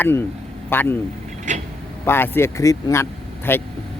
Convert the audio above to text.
ฟัน ป้าเสี่ยคริสงัดแท็ก